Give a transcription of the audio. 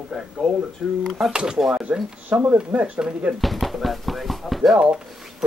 OPEC gold at 2. Not surprising. Some of it mixed. I mean, you get that today. Up Dell.